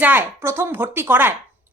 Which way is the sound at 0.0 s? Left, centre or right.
Right.